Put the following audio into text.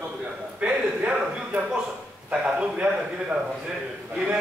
5,30, 2.200. Τα 130, κύριε Καραπατζέ, είναι.